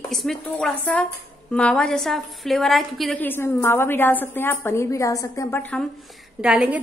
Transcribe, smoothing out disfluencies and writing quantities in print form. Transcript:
इसमें थोड़ा सा मावा जैसा फ्लेवर आए, क्योंकि देखिए इसमें मावा भी डाल सकते हैं आप, पनीर भी डाल सकते हैं, बट हम डालेंगे।